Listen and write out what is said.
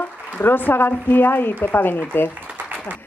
Rosa García y Pepa Benítez.